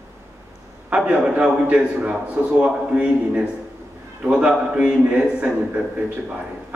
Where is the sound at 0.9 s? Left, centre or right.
Centre.